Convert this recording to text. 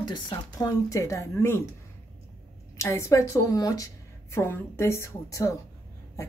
Disappointed. I mean, I expect so much from this hotel. I